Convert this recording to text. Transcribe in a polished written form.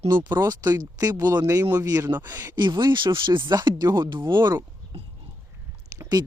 Ну просто йти було неймовірно. І вийшовши з заднього двору,